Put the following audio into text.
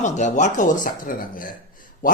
ஆமாங்க, வாழ்க்கை ஒரு சக்கரை தாங்க.